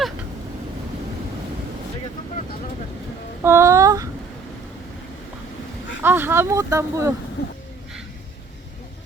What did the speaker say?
어. 아, 아무것도 안 보여.